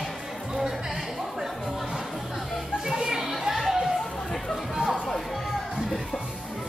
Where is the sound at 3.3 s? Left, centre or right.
Centre.